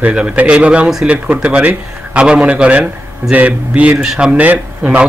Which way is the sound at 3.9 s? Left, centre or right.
Centre.